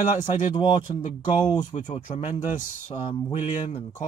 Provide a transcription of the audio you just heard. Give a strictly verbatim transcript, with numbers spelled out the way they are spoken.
Highlights I did watch and the goals, which were tremendous. Um, Willian and